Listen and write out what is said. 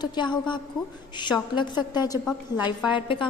तो क्या होगा, आपको शॉक लग सकता है जब आप लाइव वायर पे काम।